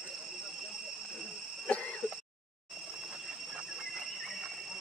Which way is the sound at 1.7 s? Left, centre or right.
Left.